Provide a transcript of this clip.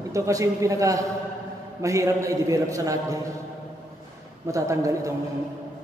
Ito kasi yung pinaka mahirap na i-develop sa lahat, guys. Matatanggal itong.